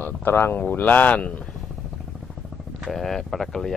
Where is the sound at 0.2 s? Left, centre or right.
Left.